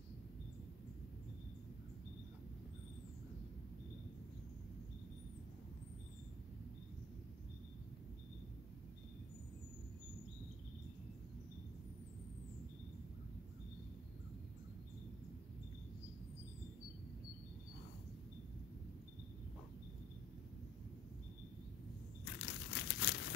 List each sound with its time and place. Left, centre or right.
22.2 s crumpling: left